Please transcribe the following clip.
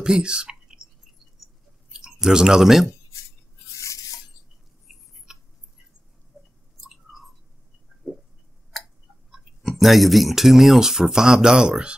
Piece. There's another meal. Now you've eaten two meals for $5.